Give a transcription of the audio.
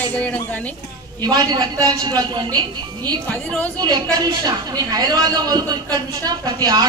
ఎగరేయడం కానీ ఇవాటి రక్తదాన శిబిరాలు చూడండి. ఈ 10 రోజులు ఎక్కడ చూసినా, మీ హైదరాబాద్ లో మొదలుకొని ఇక్కడ చూసినా ప్రతి.